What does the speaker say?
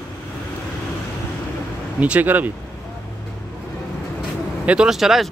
नीचे कर अभी, ये थोड़ा सा चला।